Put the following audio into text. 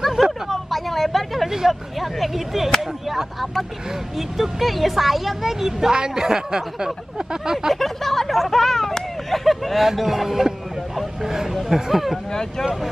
Kan gue udah ngomong panjang lebar kan, harusnya jawab iya kayak gitu ya, iya iya atau apa kayak gitu kayak ya sayang kayak gitu. Jangan tawa dong. Aduh. Ngaco.